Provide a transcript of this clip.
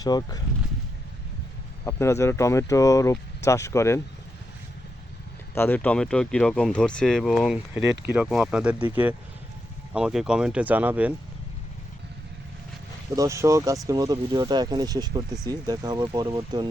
দর্শক, আপনারা যারা টমেটো চাষ করেন তাদের টমেটো কীরকম ধরছে এবং রেট কীরকম আপনাদের দিকে আমাকে কমেন্টে জানাবেন। তো দর্শক, আজকের মতো ভিডিওটা এখানে শেষ করতেছি। দেখা হবে পরবর্তী অন্য।